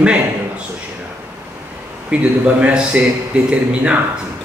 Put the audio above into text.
Meglio la società. Quindi dobbiamo essere determinati.